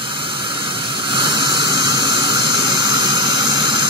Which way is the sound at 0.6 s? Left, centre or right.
Right.